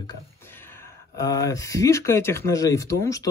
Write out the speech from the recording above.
Фишка этих ножей в том, что